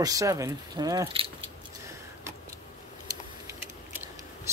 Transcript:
7.